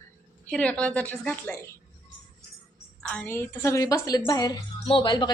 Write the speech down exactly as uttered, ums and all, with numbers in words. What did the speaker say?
हिरव्या कलरचा ड्रेस घातलाय आणि इथं सगळी बसलेत बाहेर मोबाईल बघत.